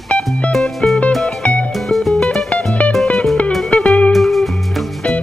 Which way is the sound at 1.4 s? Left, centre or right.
Left.